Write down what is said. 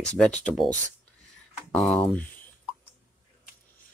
Vegetables.